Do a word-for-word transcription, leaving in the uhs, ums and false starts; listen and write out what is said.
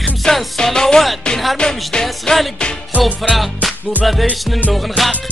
خمسة الصلوات دي نهار ما مش داس غالق حفرة نوضا دايس ننوغ نغاق.